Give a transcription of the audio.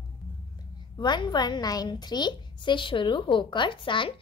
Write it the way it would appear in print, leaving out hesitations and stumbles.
1193 से शुरू होकर सन।